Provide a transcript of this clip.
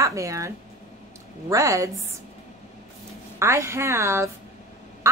Batman, Reds. I have